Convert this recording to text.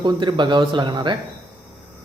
कोणतरी बघावंच लागणार आहे.